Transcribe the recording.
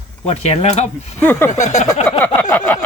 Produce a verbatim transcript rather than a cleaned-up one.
ปวดแขนแล้วครับ